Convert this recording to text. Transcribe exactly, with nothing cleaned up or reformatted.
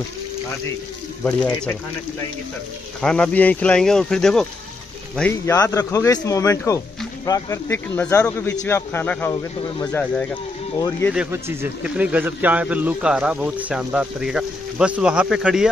हाँ जी, बढ़िया है। चलो खाना खिलाएंगे सर, खाना भी यहीं खिलाएंगे। और फिर देखो भाई, याद रखोगे इस मोमेंट को, प्राकृतिक नज़ारों के बीच में आप खाना खाओगे तो भाई मज़ा आ जाएगा। और ये देखो चीज़ें कितनी गजब, क्या यहाँ पे लुक आ रहा, बहुत शानदार तरीके का। बस वहाँ पे खड़ी है।